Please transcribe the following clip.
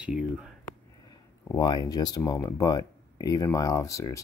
To you why in just a moment, but even my officers.